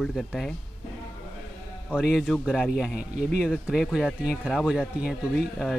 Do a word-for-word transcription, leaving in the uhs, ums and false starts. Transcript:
करता है। और ये जो गरारियाँ हैं ये भी अगर क्रैक हो जाती हैं, ख़राब हो जाती हैं तो भी।